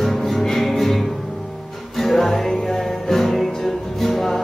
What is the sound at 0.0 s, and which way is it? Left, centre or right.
Music, centre.